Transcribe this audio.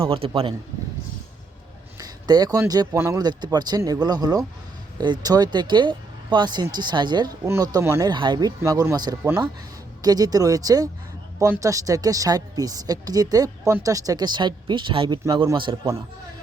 করতে পারেন। তো এখন যে পোনাগুলো দেখতে পাচ্ছেন এগুলো হলো 6 থেকে 5 ইঞ্চি সাইজের উন্নত মানের হাইব্রিড মাগুর মাছের পোনা। কেজিতে রয়েছে 50 থেকে 60 পিস, এক কেজিতে 50 থেকে 60 পিস হাইব্রিড মাগুর মাছের পোনা।